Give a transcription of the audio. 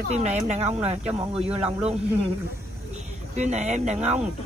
Phim này em đàn ông nè, cho mọi người vừa lòng luôn. Phim này em đàn ông.